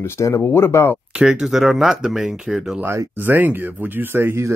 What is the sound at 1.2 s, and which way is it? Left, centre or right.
Speech, centre.